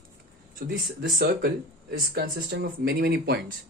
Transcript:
So this circle is consisting of many, many points.